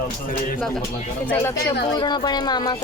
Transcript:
बघा, तिचं लक्ष पूर्णपणे मामा.